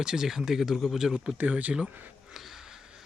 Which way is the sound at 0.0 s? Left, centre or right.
Centre.